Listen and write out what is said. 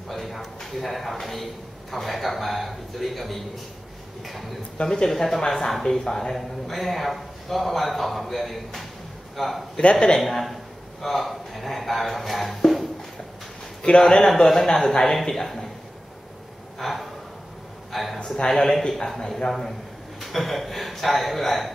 สวัสดีครับพี่แทนนะครับวันนี้ comeback กลับมา featuring กับมิงอีกครั้งหนึ่ง เราไม่เจอพี่แทประมาณ3 ปีกว่าได้แล้วมั้ง ไม่ใช่ครับ ก็ประมาณ2-3 เดือนเองก็ พี่แทไปไหนมา ก็หายหน้าหายตาไปทำงาน คือเราแนะนำตัวตั้งนานสุดท้ายเล่นผิดอัดใหม่ ฮะอะไรครับ สุดท้ายเราเล่นผิดอัดใหม่อีกรอบหนึ่ง ใช่ไม่เป็นไร